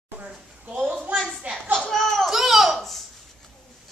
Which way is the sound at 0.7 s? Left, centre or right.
Right.